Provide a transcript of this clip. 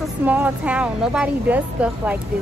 A small town. Nobody does stuff like this.